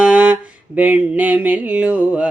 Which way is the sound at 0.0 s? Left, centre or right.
Right.